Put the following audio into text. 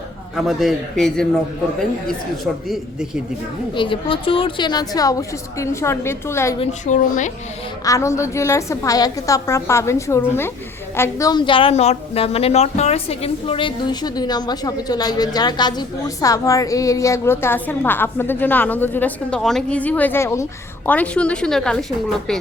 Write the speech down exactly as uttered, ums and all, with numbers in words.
আমাদের পেজে নক করবেন, স্ক্রিনশট দিয়ে দেখিয়ে দিবেন, হ্যাঁ। এই যে প্রচুর চেন আছে, অবশ্যই স্ক্রিনশট দিয়ে চলে আসবেন শোরুমে। আনন্দ জুয়েলার্সে ভাইয়াকে তো আপনারা পাবেন শোরুমে। একদম যারা নর্থ মানে নর্থ টাওয়ারের সেকেন্ড ফ্লোরে দুইশো দুই নম্বর শপে চলে আসবেন। যারা গাজীপুর, সাভার এই এরিয়াগুলোতে আছেন, আপনাদের জন্য আনন্দ জুয়েলার্স কিন্তু অনেক ইজি হয়ে যায় এবং অনেক সুন্দর সুন্দর কালেকশনগুলো পেয়ে।